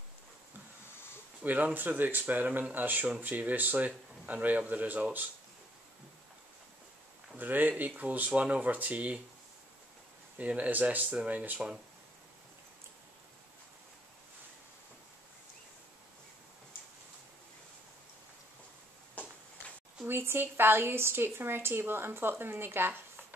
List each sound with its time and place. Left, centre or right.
1.4 s a woman's voice: right
7.3 s speech: right
10.3 s speech: right
20.1 s a woman's voice: right